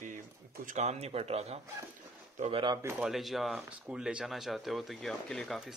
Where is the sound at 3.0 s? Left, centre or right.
Centre.